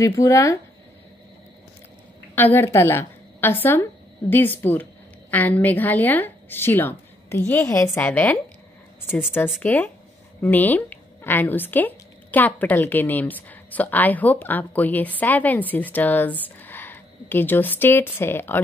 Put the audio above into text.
Tripura Agartala, Assam Dispur and Meghalaya Shillong. तो ये है 7 सिस्टर्स के नेम एंड उसके कैपिटल के names. So I hope आपको ये 7 सिस्टर्स के जो स्टेट्स है और